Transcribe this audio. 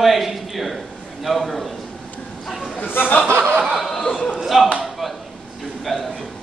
Way, she's pure. No girl is. Some are, but they're better.